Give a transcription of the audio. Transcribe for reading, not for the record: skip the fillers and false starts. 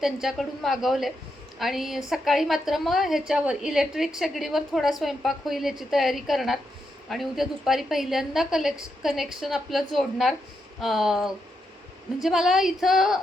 त्यांच्याकडून मागवले. आणि सकाळी मात्र मग ह्याच्यावर इलेक्ट्रिक शेगडीवर थोडा स्वयंपाक होईल ह्याची तयारी करणार. आणि उद्या दुपारी पहिल्यांदा कनेक्शन आपलं जोडणार. म्हणजे मला इथं.